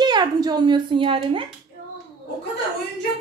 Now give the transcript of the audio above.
Niye yardımcı olmuyorsun Yaren'e? O kadar oyuncak.